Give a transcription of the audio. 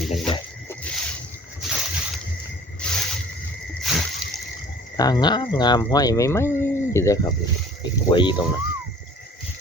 จั่งใด ทางงามงาม ห้อยใหม่ๆ อยู่เด้อครับ มีกล้วยอยู่ตรงนั้น